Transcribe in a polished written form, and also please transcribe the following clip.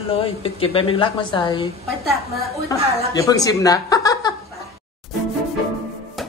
เลยไปเก็บใบแมงลักมาใส่ ไปตักมาอุ้ยตายแล้ว อย่าเพิ่งชิมนะ